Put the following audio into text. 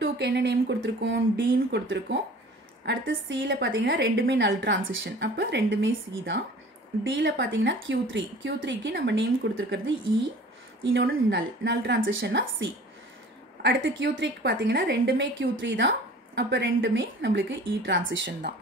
2க்கு என்ன நேம் கொடுத்துருக்கோம்? டின்னு கொடுத்துருக்கோம். அடுத்து சியில் பார்த்தீங்கன்னா ரெண்டுமே நல் டிரான்சிஷன், அப்போ ரெண்டுமே சி தான். டியில் பார்த்தீங்கன்னா Q3, Q3க்கு நம்ம நேம் கொடுத்துருக்கிறது இ, இன்னொன்று நல், நல் டிரான்சிஷன்னா சி. அடுத்து Q3க்கு பார்த்தீங்கன்னா ரெண்டுமே Q3 தான், அப்போ ரெண்டுமே நம்மளுக்கு இ டிரான்சிஷன் தான்.